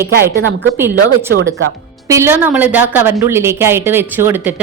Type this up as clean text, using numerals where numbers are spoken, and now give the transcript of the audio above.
ആയിട്ട് നമുക്ക് പില്ലോ വെച്ച് കൊടുക്കാം. പില്ലോ നമ്മൾ ഇതാ കവറിന്റെ ഉള്ളിലേക്കായിട്ട് വെച്ച് കൊടുത്തിട്ട്.